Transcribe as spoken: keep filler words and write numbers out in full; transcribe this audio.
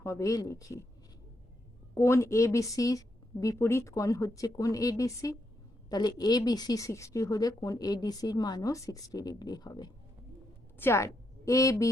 হবে লিখি। কোণ এবিসির বিপরীত কোণ হচ্ছে কোণ এডিসি, তাহলে এবিসি সিক্সটি হলে কোণ এডিসির মানও সিক্সটি ডিগ্রি হবে। চার, এ বি।